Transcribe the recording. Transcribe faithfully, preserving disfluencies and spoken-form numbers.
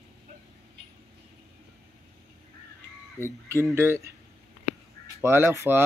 എഗ്ഗിന്റെ പല.